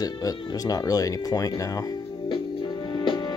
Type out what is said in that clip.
But there's not really any point now.